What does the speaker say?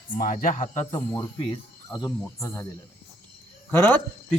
माझ्या हाताचं मोरपीस अजून मोठं झालेलं नाही. खरंच.